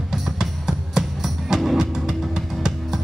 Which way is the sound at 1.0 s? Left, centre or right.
Centre.